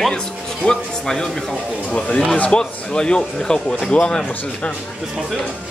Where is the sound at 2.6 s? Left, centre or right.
Centre.